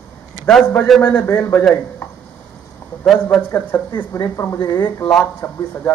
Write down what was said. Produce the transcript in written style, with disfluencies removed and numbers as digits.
10 बजे मैंने बेल बजाई तो 10:36 पर मुझे 1,26,000।